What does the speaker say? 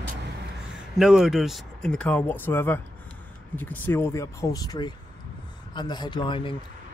No odours in the car whatsoever, and you can see all the upholstery and the headlining.